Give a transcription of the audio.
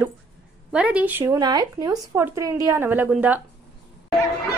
ವರದಿ Shivanayak, news 43 India, Navalgund.